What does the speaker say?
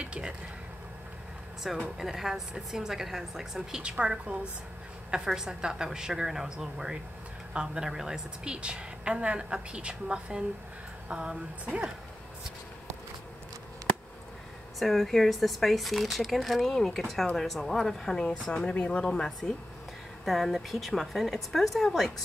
Get. So, and it seems like it has like some peach particles. At first I thought that was sugar and I was a little worried. Then I realized it's peach. And then a peach muffin. So yeah. So here's the spicy chicken honey, and you could tell there's a lot of honey, so I'm gonna be a little messy. Then the peach muffin. It's supposed to have like